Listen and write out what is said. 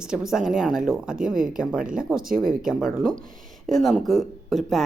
Vegetables അങ്ങനെയാണല്ലോ, അധികം വേവിക്കാൻ പാടില്ല, കുറച്ചേ വേവിക്കാൻ പാടുള്ളൂ. ഇത് നമുക്ക് ഒരു